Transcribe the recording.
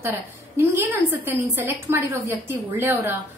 ನಿಮ್ಗೇನ್ ಅನ್ಸುತ್ತೆ, ನೀನ್ ಸೆಲೆಕ್ಟ್ ಮಾಡಿರೋ ವ್ಯಕ್ತಿ ಒಳ್ಳೆಯವರ?